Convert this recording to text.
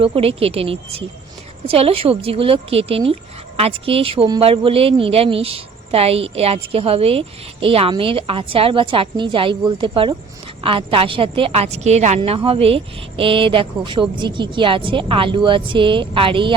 করে কেটে নিচ্ছি। তো চলো সবজিগুলো কেটে নিই। আজকে সোমবার বলে নিরামিষ, তাই আজকে হবে এই আমের আচার বা চাটনি যাই বলতে পারো। আর তার সাথে আজকে রান্না হবে, দেখো সবজি কি কি আছে, আলু আছে, আর এই